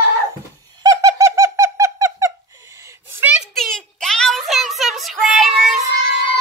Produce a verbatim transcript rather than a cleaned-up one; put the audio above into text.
fifty thousand subscribers!